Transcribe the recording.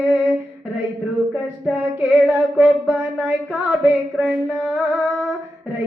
ರೈತರು ಕಷ್ಟ ಕೇಳಕೊಬ್ಬ ನಾಯ್ಕ ಬೇಕ್ರಣ್ಣ.